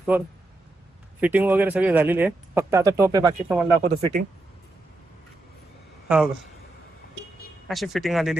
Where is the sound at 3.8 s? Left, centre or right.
Right.